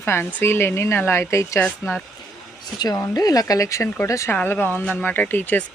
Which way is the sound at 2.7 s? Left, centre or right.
Left.